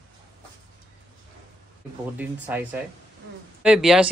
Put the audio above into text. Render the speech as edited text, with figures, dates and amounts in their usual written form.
বহুত দিন চাই চাই। এই বিয়াৰ।